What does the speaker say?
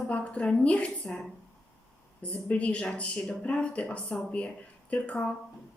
Która nie chce zbliżać się do prawdy o sobie, tylko